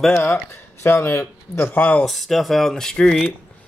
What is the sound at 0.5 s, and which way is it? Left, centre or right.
Speech, left.